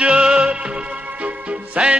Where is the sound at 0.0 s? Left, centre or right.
Right.